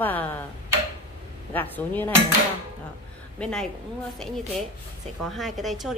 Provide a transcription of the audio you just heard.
Và gạt xuống như này là xong. Đó. Bên này cũng sẽ như thế, sẽ có hai cái tay chốt.